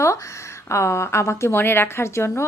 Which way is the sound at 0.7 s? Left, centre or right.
Left.